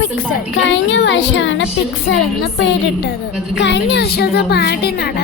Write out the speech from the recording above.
Pixel. കഴിഞ്ഞ വർഷമാണ് pixel എന്ന് പേരിട്ടത്. കഴിഞ്ഞ വർഷത്തെ പാർട്ടി.